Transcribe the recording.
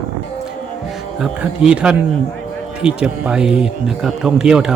ครับถ้าที่ท่านที่จะไปนะครับท่องเที่ยวทาง